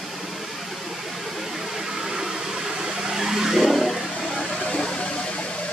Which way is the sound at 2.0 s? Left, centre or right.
Right.